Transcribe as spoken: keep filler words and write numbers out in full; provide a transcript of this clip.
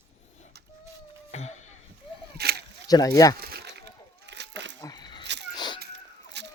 चला या.